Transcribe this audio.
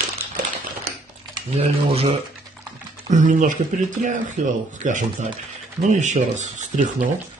Я ее уже немножко перетряхивал, скажем так. Ну, еще раз встряхнул.